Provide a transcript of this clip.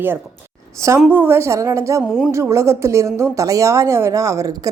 இருக்கும். சம்புவை சரணடைஞ்சால் மூன்று உலகத்திலிருந்தும் தலையானவனாக அவர் இருக்கிற.